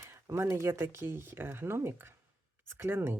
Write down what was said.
У мене є такий гномік скляний.